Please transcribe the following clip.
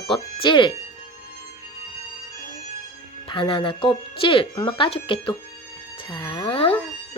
껍질. 바나나 껍질. 엄마 까줄게 또. 자.